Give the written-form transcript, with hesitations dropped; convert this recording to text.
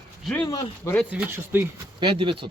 Джинма береться від 6, 5900.